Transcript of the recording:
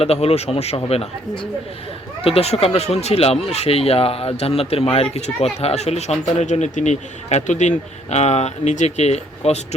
আলাদা হলেও সমস্যা হবে না। জি। তো দর্শক, আমরা শুনছিলাম সেই জান্নাতের মায়ের কিছু কথা। আসলে সন্তানের জন্য তিনি এতদিন নিজেকে কষ্ট।